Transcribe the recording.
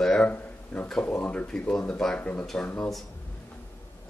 There, you know, a couple of hundred people in the back room of Turnmills.